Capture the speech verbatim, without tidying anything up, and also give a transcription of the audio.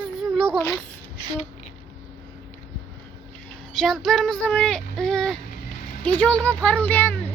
Bizim logomuz şu. Jantlarımız da böyle e, gece oldu mu parıldayan.